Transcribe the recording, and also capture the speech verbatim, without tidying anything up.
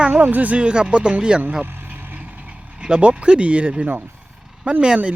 างลงซื่อๆครับบ่ต้องเลี้ยงครับ ระบบคือดีแท้พี่น้อง มันแม่นอี